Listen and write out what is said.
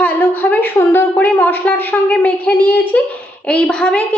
ভালোভাবে সুন্দর করে মশলার সঙ্গে মেখে নিয়েছি। এইভাবে।